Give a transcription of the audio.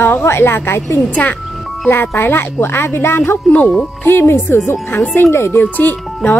Đó gọi là cái tình trạng là tái lại của amidan hốc mủ khi mình sử dụng kháng sinh để điều trị. Nó.